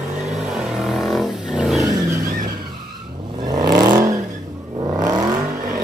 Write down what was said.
(no speech)